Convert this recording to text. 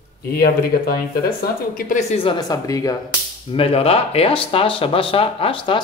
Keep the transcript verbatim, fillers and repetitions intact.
E a briga tá interessante. O que precisa nessa briga melhorar é as taxas, baixar as taxas.